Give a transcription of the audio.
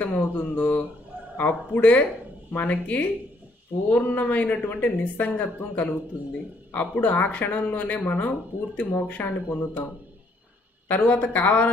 అవుతుందో అప్పుడే మనకి పూర్ణమైనటువంటి నిస్సంగత్వం కలుగుతుంది. అప్పుడు ఆ క్షణంలోనే మనం పూర్తి మోక్షాన్ని పొందుతాం. తరువాత కావాలని.